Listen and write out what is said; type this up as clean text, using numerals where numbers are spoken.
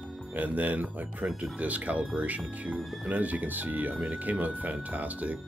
And then I printed this calibration cube, and as you can see, I mean, it came out fantastic.